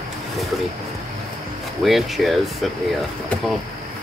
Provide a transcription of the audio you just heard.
Company Lanchez sent me a pump.